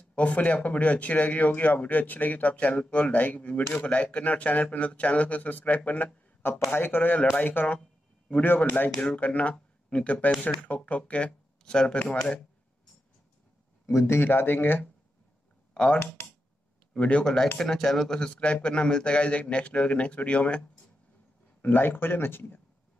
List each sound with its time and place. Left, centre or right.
0.1 s speech: left
6.7 s speech: left
11.6 s speech: centre
13.8 s speech: left
15.7 s speech: centre
17.2 s speech: centre
21.5 s speech: left